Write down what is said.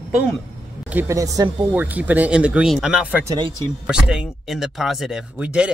Boom. Keeping it simple, we're keeping it in the green. I'm out for today, team. We're staying in the positive. We did it.